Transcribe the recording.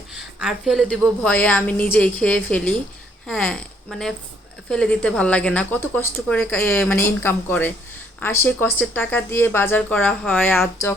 আর ফেলে দিব ভয়ে আমি নিজেই খেয়ে ফেলি। হ্যাঁ, মানে ফেলে দিতে ভাল লাগে না, কত কষ্ট করে মানে ইনকাম করে, আর সেই কষ্টের টাকা দিয়ে বাজার করা হয়। আর।